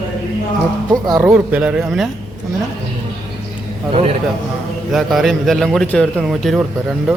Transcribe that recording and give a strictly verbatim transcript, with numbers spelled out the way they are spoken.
മുപ്പത് അറുപത് റുപ്യ അല്ലേ അമിനെ? ഒന്നിന് അറുപത് റുപ്യ. ആ, ഇതാ കറിയും ഇതെല്ലാം കൂടി ചേർത്ത് നൂറ്റി ഇരുപത് റുപ്യ രണ്ട്.